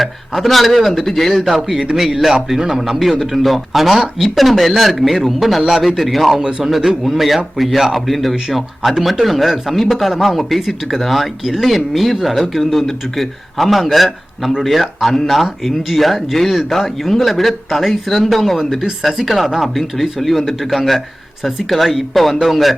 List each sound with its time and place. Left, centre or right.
0.0 s a man's voice: centre
1.4 s a man's voice: centre
1.9 s a man's voice: right
3.0 s a man's voice: centre
10.1 s a man's voice: centre